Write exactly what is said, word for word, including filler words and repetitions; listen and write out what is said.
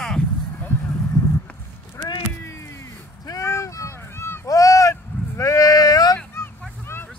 Three, two, one, lay up.